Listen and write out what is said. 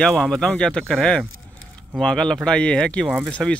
क्या वहाँ बताऊँ क्या चक्कर है? वहाँ का लफड़ा ये है कि वहाँ पे सभी।